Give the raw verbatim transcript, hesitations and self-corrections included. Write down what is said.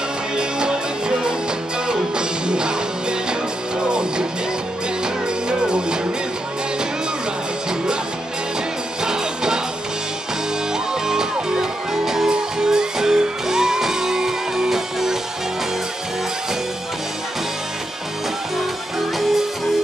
Really wanna go, oh, go, you're out, then you go, you're yes, then you're no, you're in, and you're out, you're up, and you go, go.